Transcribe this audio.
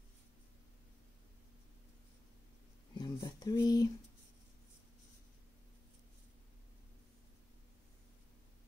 Number 3.